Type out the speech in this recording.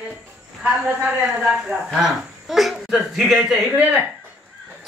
खाल्लं सगळ्यांना घास घास. हा, तर ठीक आहे, इकडे ये ना.